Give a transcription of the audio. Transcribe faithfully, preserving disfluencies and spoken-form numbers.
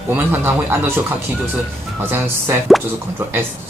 我们常常会按到 shortcut key，就是好像 save 就是 Control S。